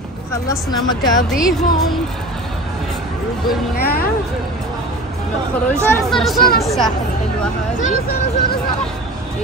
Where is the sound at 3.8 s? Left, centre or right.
Left.